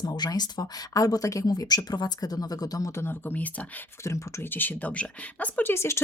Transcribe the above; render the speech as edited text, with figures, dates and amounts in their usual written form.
Małżeństwo, albo tak jak mówię, przeprowadzkę do nowego domu, do nowego miejsca, w którym poczujecie się dobrze. Na spodzie jest jeszcze